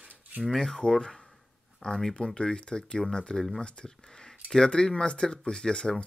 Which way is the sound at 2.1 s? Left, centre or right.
Left.